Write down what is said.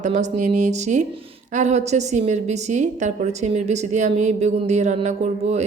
মাছ নিয়ে নিয়েছি, আর হচ্ছে সিমের বিচি। তারপরে সিমের বিচি দিয়ে আমি বেগুন দিয়ে রান্না করব।